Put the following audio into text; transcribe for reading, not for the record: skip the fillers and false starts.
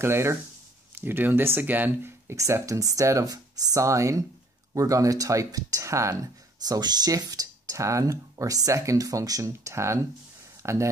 Calculator, you're doing this again, except instead of sine, we're going to type tan. So shift tan or second function tan, and then